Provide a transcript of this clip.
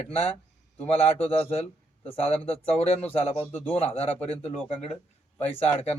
घटना तुम्हाला आठवत असेल तर साधारणतः 94 सालापासून 2000पर्यंत लोकांकडे पैसा अडका.